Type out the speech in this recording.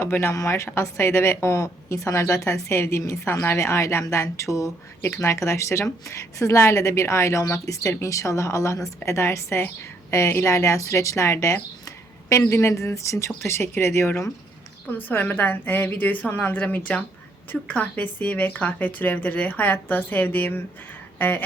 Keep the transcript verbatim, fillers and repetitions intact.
Abonem var. Az sayıda ve o insanlar zaten sevdiğim insanlar ve ailemden çoğu yakın arkadaşlarım. Sizlerle de bir aile olmak isterim. İnşallah Allah nasip ederse e, ilerleyen süreçlerde. Beni dinlediğiniz için çok teşekkür ediyorum. Bunu söylemeden e, videoyu sonlandıramayacağım. Türk kahvesi ve kahve türevleri hayatta sevdiğim e,